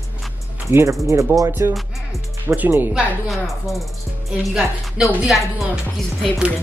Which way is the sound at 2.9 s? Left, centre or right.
Centre.